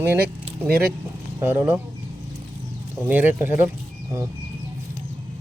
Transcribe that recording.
Turmeric, mirik. Ano no? Turmeric na siya, dol. Oh.